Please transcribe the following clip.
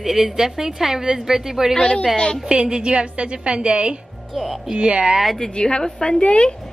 It is definitely time for this birthday boy to go to bed. Finn, did you have such a fun day? Yeah. Yeah, did you have a fun day?